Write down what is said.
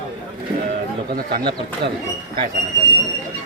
लोकांचा चांगला प्रतिसाद होतो, काय सांगा?